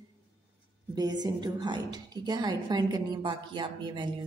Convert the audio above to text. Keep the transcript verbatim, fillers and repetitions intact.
Base into height, ठीक है, height find करनी है, बाकी आप ये वैल्यू।